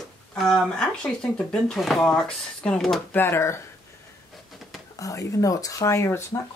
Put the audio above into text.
I actually think the bento box is going to work better. Even though it's higher, it's not